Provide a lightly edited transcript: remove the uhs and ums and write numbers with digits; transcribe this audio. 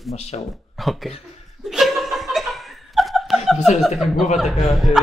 Masz ciało. Okej. Bo serio, jest taka głowa, taka.